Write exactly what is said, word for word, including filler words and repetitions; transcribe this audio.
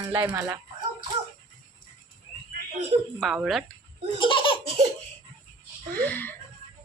आणलाय मला. बावळट.